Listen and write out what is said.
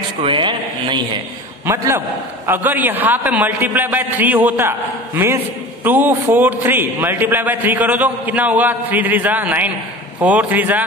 Square नहीं है। मतलब अगर यहाँ पे मल्टीप्लाई बाय 3 होता, means 2 4 3 multiply by 3 करो तो कितना होगा, 3 3 जा 9, 4 3 जा।